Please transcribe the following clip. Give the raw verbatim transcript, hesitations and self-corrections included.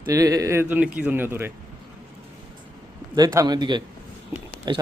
তো এ- এর জন্য কি জন্য দৌড়ে? দেখ, থাম, এদিকে।